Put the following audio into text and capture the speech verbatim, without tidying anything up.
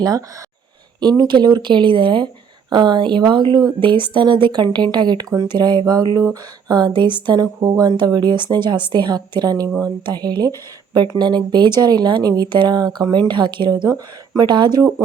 ಇನ್ನು ಕೆಲವ್ರು ಕೇಳಿದ್ದಾರೆ, ಯಾವಾಗಲೂ ದೇವಸ್ಥಾನದೇ ಕಂಟೆಂಟಾಗಿ ಇಟ್ಕೊತೀರಾ, ಯಾವಾಗಲೂ ದೇವಸ್ಥಾನಕ್ಕೆ ಹೋಗುವಂಥ ವಿಡಿಯೋಸ್ನೇ ಜಾಸ್ತಿ ಹಾಕ್ತೀರಾ ನೀವು ಅಂತ ಹೇಳಿ. ಬಟ್ ನನಗೆ ಬೇಜಾರಿಲ್ಲ ನೀವು ಈ ಥರ ಕಮೆಂಟ್ ಹಾಕಿರೋದು. ಬಟ್ ಆದರೂ.